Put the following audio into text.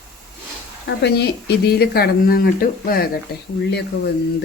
അപ്പം ഇനി ഇതിൽ കടന്നങ്ങോട്ട് വേകട്ടെ. ഉള്ളിയൊക്കെ വെന്ത്.